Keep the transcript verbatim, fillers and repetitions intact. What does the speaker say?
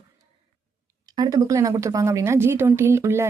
அடுத்த புக்கில் என்ன கொடுத்துருப்பாங்க அப்படின்னா, ஜி டுவெண்ட்டியில் உள்ள.